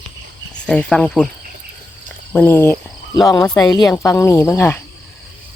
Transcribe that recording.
ใส่ฟังพุ่น มื้อนี้ลองมาใส่เลี้ยงฟังนี่เบิ่งค่ะ